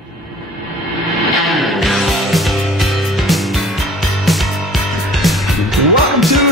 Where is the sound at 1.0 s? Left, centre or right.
Centre.